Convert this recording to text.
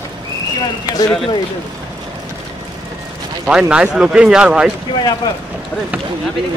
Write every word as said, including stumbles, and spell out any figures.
भाई nice looking यार भाई।